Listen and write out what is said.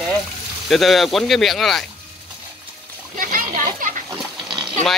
Từ từ quấn cái miệng nó lại. Mày.